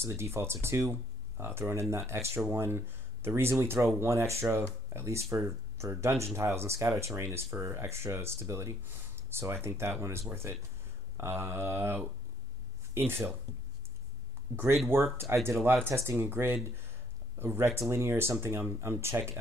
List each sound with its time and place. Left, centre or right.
0.0 s speech: right
14.9 s speech: right